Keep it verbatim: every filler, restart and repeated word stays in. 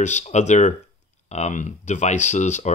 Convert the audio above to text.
Other um, devices or